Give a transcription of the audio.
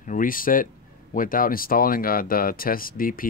reset without installing the TestDP